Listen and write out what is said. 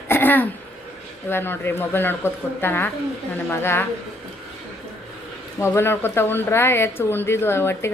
ಇವಾಗ ನೋಡ್ರಿ, ಮೊಬೈಲ್ ನೋಡ್ಕೋತ ಕೂತಾನ ನನ್ನ ಮಗ. ಮೊಬೈಲ್ ನೋಡ್ಕೊತ ಉಂಡ್ರ ಹೆಚ್ಚು ಉಂಡಿದ್ದು ಹೊಟ್ಟಿಗೆ.